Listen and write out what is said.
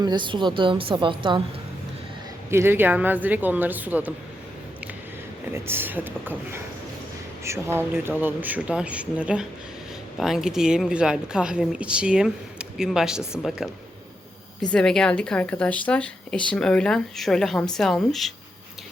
De suladım sabahtan. Gelir gelmez direkt onları suladım. Evet, hadi bakalım. Şu havluyu da alalım şuradan şunları. Ben gideyim, güzel bir kahvemi içeyim. Gün başlasın bakalım. Biz eve geldik arkadaşlar. Eşim öğlen şöyle hamsi almış.